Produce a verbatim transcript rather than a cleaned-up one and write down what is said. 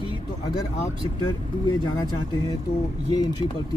तो अगर आप सेक्टर टू ए जाना चाहते हैं तो ये एंट्री पड़ती।